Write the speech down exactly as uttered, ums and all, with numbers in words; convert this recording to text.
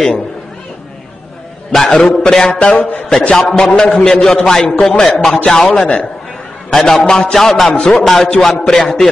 ដាក់រូបព្រះទៅតែចប់បុណ្យហ្នឹងគ្មានយកថ្វាយអង្គមទេបោះចោលហ្នឹងហើយដល់បោះចោលដើមស្រួលដើរជន់ព្រះទៀត។